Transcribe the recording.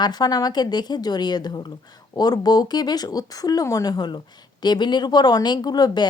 আরফান আমাকে দেখে জড়িয়ে ধরলো। ওর বউকে বেশ উৎফুল্ল মনে হলো। টেবিলের উপর অনেকগুলো ব্যাগ।